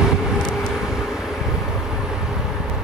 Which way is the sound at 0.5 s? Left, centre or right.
Centre.